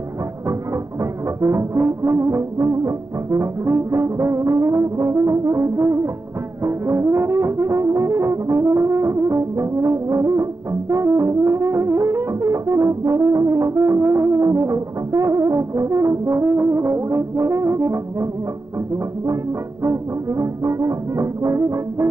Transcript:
(no speech)